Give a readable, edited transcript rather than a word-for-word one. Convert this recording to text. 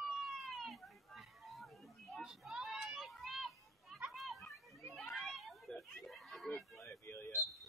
Good play, Amelia.